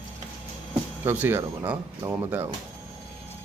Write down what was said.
ဖြုတ်ဆေးရတော့ဗောနော်လုံးဝမတက်ဘူး။